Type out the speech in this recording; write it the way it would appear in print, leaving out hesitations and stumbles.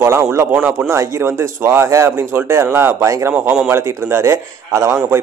போகலாம். உள்ளே போனால் அப்படின்னா ஐயர் வந்து ஸ்வாக அப்படின்னு சொல்லிட்டு நல்லா பயங்கரமாக ஹோமம் வளர்த்திட்டு இருந்தார். அதை வாங்க போய்.